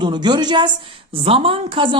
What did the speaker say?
Göreceğiz. Zaman kazan.